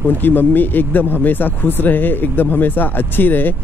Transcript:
उनकी मम्मी एकदम हमेशा खुश रहे, एकदम हमेशा अच्छी रहे।